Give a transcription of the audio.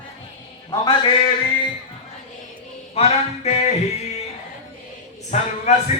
మమ దేవి వరం దేహి సర్వసి.